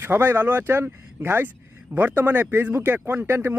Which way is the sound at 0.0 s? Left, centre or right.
Right.